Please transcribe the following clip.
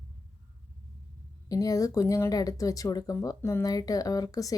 ഇനി അത് കുഞ്ഞുങ്ങളുടെ അടുത്ത് വെച്ച് കൊടുക്കുമ്പോൾ നന്നായിട്ട് അവർക്ക്.